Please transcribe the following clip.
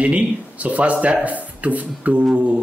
Genie. So first that to